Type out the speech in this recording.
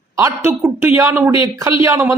ஆட்டுக்குட்டியானவருடைய கல்யாணம்.